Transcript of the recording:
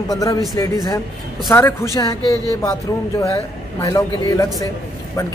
15-20 ladies हैं, तो सारे खुश हैं कि ये बाथरूम जो है महिलाओं के लिए अलग से बन।